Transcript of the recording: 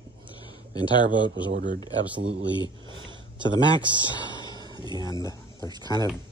The entire boat was ordered absolutely to the max, and there's kind of